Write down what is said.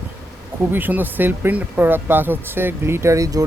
খুবই সুন্দর self print plus হচ্ছে গ্লিটারি।